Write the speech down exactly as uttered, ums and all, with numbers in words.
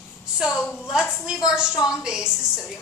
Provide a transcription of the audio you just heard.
So let's leave our strong base as sodium.